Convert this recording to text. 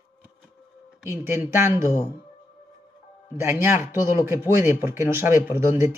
Intentando dañar todo lo que puede porque no sabe por dónde.